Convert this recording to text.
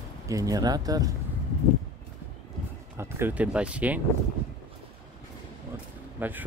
Генератор. Открытый бассейн. Вот, большой.